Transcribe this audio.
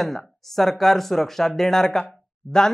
यांना सरकार सुरक्षा देणार का?